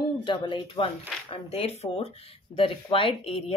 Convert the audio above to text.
2881, and therefore the required area